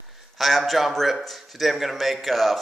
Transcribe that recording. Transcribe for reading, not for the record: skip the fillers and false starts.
Hi, I'm John Britt. Today I'm going to make a